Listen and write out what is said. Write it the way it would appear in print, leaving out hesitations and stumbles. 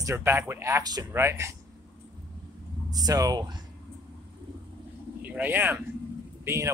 They're back with action, right? So here I am, being a